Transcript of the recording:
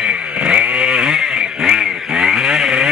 (no speech)